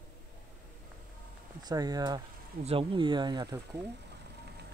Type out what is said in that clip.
Xây cũng giống như nhà thờ cũ.